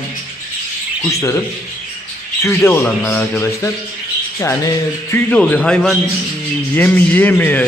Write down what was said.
Kuşlarım tüyde olanlar arkadaşlar. Yani tüyde oluyor. Hayvan yem yiyemiyor.